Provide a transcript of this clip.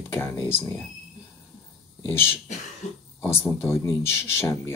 Kell néznie. És azt mondta, hogy nincs semmi.